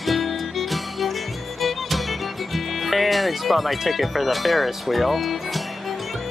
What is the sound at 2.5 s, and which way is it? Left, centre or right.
Speech, centre.